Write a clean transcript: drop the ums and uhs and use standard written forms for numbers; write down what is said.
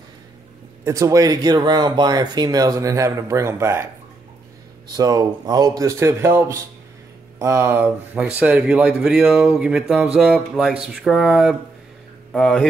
It's a way to get around buying females and then having to bring them back. So I hope this tip helps. Like I said, if you like the video, give me a thumbs up, like, subscribe. Hit